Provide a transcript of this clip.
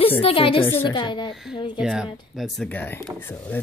This is the guy. This is the guy that always gets mad. That's the guy. So.